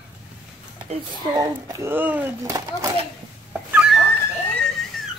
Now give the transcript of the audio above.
It's so good. Open. Open.